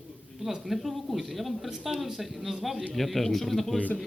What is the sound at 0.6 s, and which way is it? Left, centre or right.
Speech, centre.